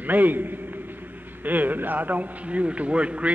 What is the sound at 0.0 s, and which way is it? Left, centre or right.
A man's voice, right.